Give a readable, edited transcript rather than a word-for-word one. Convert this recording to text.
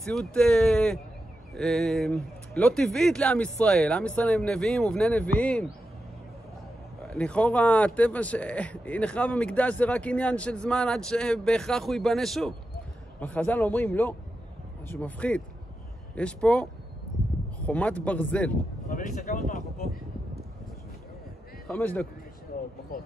מציאות לא טבעית לעם ישראל. עם ישראל הם נביאים ובני נביאים. לכאורה הטבע שנחרב המקדש זה רק עניין של זמן עד שבהכרח הוא ייבנה שוב. וחז"ל אומרים לא, משהו מפחיד. יש פה חומת ברזל. אבל אלישע, כמה זמן אנחנו פה? 5 דקות. לא, פחות.